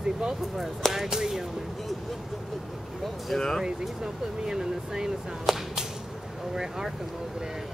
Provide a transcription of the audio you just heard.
Both of us. I agree on it. Both of us crazy. He's gonna put me in an insane asylum over at Arkham over there.